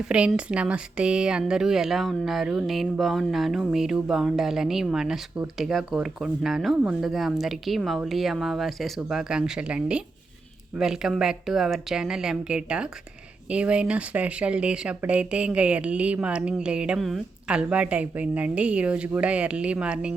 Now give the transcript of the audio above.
Friends నమస్తే. అందరూ ఎలా ఉన్నారు? నేను బాగున్నాను, మీరు బాగుండాలని మనస్ఫూర్తిగా కోరుకుంటున్నాను. ముందుగా అందరికీ మౌలి అమావాస్య శుభాకాంక్షలు అండి. Welcome back to our channel MK Talks. ఏవైనా స్పెషల్ డేస్ అప్పుడైతే ఇంకా ఎర్లీ మార్నింగ్ లేయడం అలవాటు అయిపోయిందండి. ఈరోజు కూడా ఎర్లీ మార్నింగ్.